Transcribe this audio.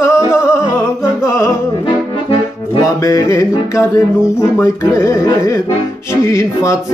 Oameni care nu mai cred și în față.